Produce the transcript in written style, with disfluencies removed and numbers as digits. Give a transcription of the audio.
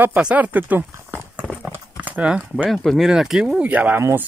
Va a pasarte tú. Ah, bueno, pues miren aquí, ya vamos.